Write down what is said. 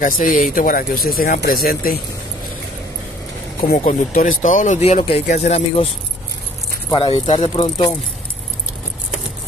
Este videito para que ustedes tengan presente como conductores todos los días lo que hay que hacer, amigos, para evitar de pronto.